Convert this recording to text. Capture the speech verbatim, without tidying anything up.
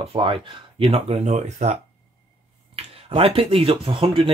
Fly, you're not gonna notice that. And I picked these up for hundred